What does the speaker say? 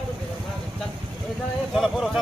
चला.